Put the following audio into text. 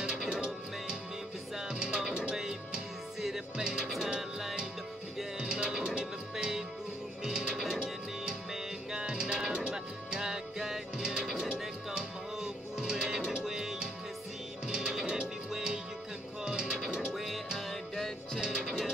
ပြောမေမင်းပါစားပေါင်းပိတ်ပြီးစီတဲ့ပိတ်ချလိုက်တော့တကယ်လို့မင်းမပိတ်ဘူးမင်းလည်းညနေမဲငါနာမဂါဂညချင်တဲ့ကောင်မဟုတ်ဘူး။ Everywhere you can see me, everywhere you can call me, where I that.